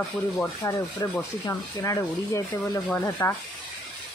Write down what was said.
ପୁରୀ ବର୍ଷାରେ ଉପରେ ବସିଛନ୍, କେନ୍ ଆଡ଼େ ଉଡ଼ି ଯାଇତେ ବୋଇଲେ ଭଲ୍ ହେତା।